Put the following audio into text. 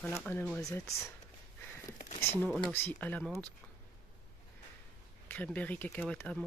Voilà, à la noisette. Sinon, on a aussi à l'amande. Cranberry, cacahuète, amande.